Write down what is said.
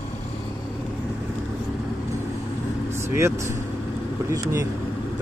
Свет ближний.